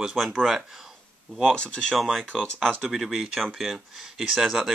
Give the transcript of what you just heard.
Was when Bret walks up to Shawn Michaels as WWE Champion. He says that they